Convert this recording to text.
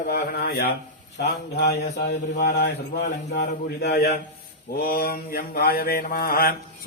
வாகனாய சாங்காய சாய பரிவாராய சர்வாலங்கார பூஷிதாய ஓம் எம் வாயவே நமः.